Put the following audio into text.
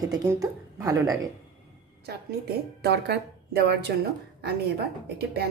খেতে কিন্তু ভালো লাগে। চাটনিতে তড়কা দেওয়ার জন্য আমি এবার একটি প্যান।